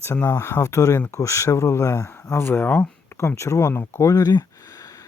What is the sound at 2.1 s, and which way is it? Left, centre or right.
Speech, left.